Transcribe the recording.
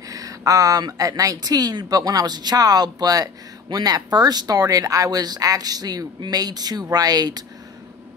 At 19, but when I was a child, but when that first started, I was actually made to write.